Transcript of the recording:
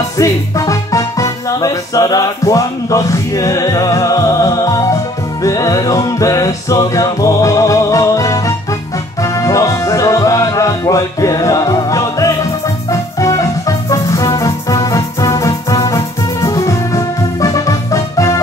Sí, la besará cuando quiera, pero un beso de amor no se lo dará cualquiera.